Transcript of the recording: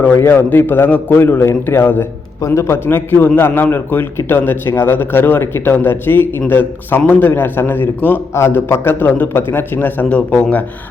வழியாக வந்து இப்போ தாங்க கோயில் உள்ள என்ட்ரி ஆகுது. இப்போ வந்து பார்த்தீங்கன்னா கியூ வந்து அண்ணாமலையார் கோயில் கிட்ட வந்துருச்சுங்க. அதாவது கருவறை கிட்ட வந்தாச்சு. இந்த சம்பந்த விநாயகர் சன்னதி இருக்கும். அது பக்கத்தில் வந்து பார்த்தீங்கன்னா சின்ன சந்து போகுங்க.